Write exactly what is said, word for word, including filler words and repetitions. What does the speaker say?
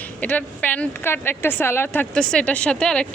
এটার প্যান্ট কাট একটা সালোয়ার থাকতেছে এটার সাথে, আর একটা।